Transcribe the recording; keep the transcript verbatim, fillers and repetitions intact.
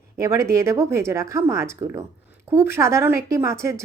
এবারে দিয়ে দেবো ভেজে রাখা মাছগুলো। খুব সাধারণ একটি মাছের।